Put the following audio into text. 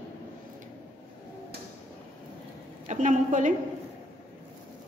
अपना मुंह खोलें।